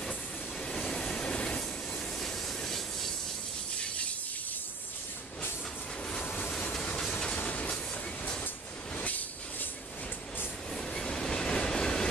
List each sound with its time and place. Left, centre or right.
0.7 s vehicle: centre
2.1 s train: centre
7.1 s train: left
7.4 s train: left
9.0 s train: left
11.0 s train: centre